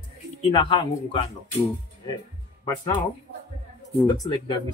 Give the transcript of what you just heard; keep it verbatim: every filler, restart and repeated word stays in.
Ina hang huku kando. Mm. Eh. But now Mm. looks like David.